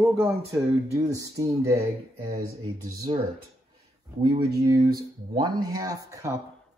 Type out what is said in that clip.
We're going to do the steamed egg as a dessert. We would use 1/2 cup.